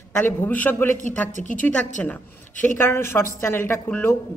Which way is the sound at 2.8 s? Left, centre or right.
Left.